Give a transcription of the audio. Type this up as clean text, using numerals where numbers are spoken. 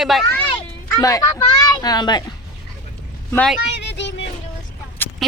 Bye bye. Bye bye.